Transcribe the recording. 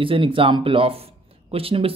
Is an example of. Question number